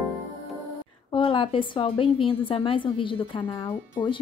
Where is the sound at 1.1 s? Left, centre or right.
Centre.